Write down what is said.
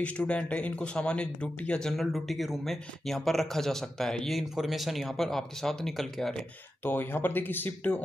Student है इनको सामान्य ड्यूटी या जनरल ड्यूटी के रूप में यहाँ पर रखा जा सकता है। ये इन्फॉर्मेशन यहाँ पर आपके साथ निकल के आ रहे हैं। तो यहाँ पर देखिए शिफ्ट।